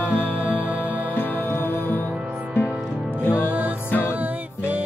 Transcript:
Yo soy.